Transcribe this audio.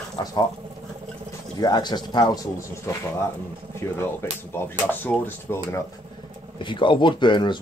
That's hot. If you've got access to power tools and stuff like that, and a few of the little bits and bobs, you'll have sawdust building up. If you've got a wood burner as